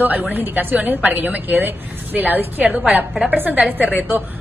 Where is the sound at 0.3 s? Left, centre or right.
Right.